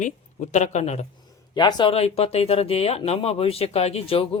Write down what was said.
ಉತ್ತರ ಕನ್ನಡ. 2025ರ ಧ್ಯೇಯ ನಮ್ಮ ಭವಿಷ್ಯಕ್ಕಾಗಿ ಜೌಗು.